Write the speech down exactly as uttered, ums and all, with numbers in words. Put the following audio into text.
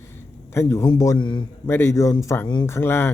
ท่านอยู่ข้างบนไม่ได้โดนฝังข้างล่าง